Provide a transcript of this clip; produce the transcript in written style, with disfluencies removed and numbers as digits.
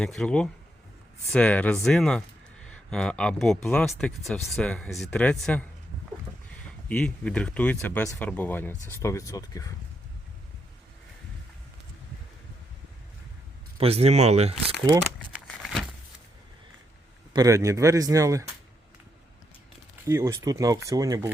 Крило, це резина або пластик, це все зітреться і відрихтується без фарбування, це 100%. Познімали скло, передні двері зняли. І ось тут на аукціоні було.